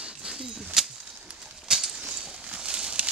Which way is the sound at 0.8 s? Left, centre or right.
Centre.